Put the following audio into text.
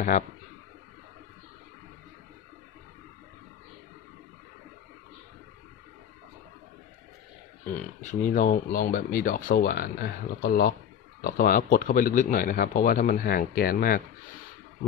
นะครับ ทีนี้ลองแบบมีดอกสว่านอ่ะแล้วก็ล็อกดอกสว่านก็กดเข้าไปลึกๆหน่อยนะครับเพราะว่าถ้ามันห่างแกนมาก